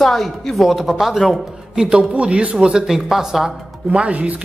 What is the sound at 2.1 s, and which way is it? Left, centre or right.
Speech, right.